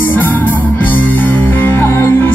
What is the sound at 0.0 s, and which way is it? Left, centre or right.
Music, left.